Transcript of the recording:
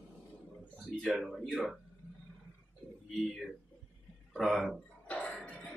идеального мира и про